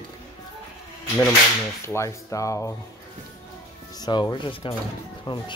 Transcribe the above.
Minimalist lifestyle. So we're just gonna come.